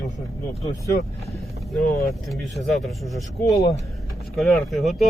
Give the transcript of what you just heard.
Ну, то все. Ну, а тим більше завтра ж уже школа. Школяр, ти готовий?